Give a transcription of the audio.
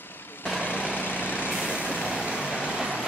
(no speech)